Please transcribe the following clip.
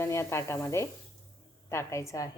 या ताटामध्ये टाकायचं आहे.